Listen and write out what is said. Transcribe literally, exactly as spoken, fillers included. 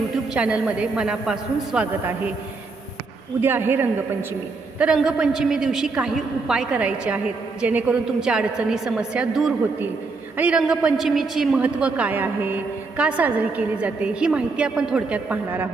YouTube चॅनलमध्ये मनापासून स्वागत आहे. उद्या आहे रंगपंचमी. तर रंगपंचमी दिवशी काही उपाय करायचे आहेत, जेणेकरून तुमच्या अडचणी, समस्या दूर होतील. आणि रंगपंचमीची महत्त्व काय आहे, का साजरी केली जाते, ही माहिती आपण थोडक्यात पाहणार आहोत.